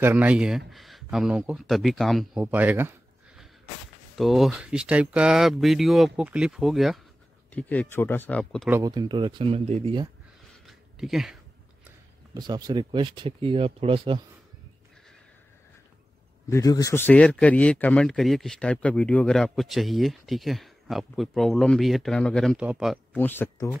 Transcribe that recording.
करना ही है हम लोगों को, तभी काम हो पाएगा। तो इस टाइप का वीडियो आपको क्लिप हो गया, ठीक है। एक छोटा सा आपको थोड़ा बहुत इंट्रोडक्शन मैंने दे दिया, ठीक है। बस आपसे रिक्वेस्ट है कि आप थोड़ा सा वीडियो को इसको शेयर करिए, कमेंट करिए किस टाइप का वीडियो अगर आपको चाहिए, ठीक है। आपको कोई प्रॉब्लम भी है टनल वगैरह में तो आप पूछ सकते हो।